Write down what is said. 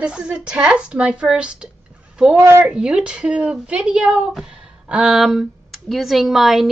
This is a test, my first for YouTube video, using my